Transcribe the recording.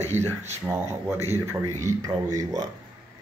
Heater, small hot water heater, probably heat probably what?